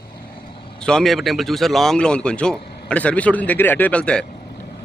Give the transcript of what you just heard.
స్వామి Ayyappa temple చూసారు, లాంగ్లో ఉంది కొంచెం, అంటే సర్వీస్ రోడ్ దగ్గరే అటువైపు వెళ్తే.